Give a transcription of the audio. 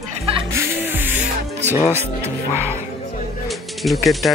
Just wow. Look at that.